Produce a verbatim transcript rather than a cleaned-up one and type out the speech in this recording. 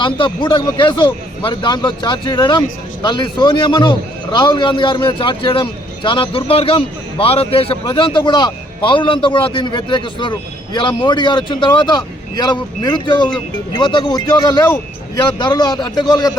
అంత బూటకపు కేసు మరి దాంట్లో ఛార్జ్ చేయడం, తల్లి సోనియమ్మను రాహుల్ గాంధీ గారి మీద ఛార్జ్ చేయడం చాలా దుర్మార్గం. భారతదేశ ప్రజలంతా కూడా, పౌరులంతా కూడా దీన్ని వ్యతిరేకిస్తున్నారు. ఇలా మోడీ గారు వచ్చిన తర్వాత ఇలా నిరుద్యోగ యువతకు ఉద్యోగాలు లేవు. ఇలా ధరలు అడ్డగోలుగా.